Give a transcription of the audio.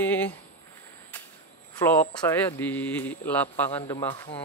Vlog saya di lapangan Demang.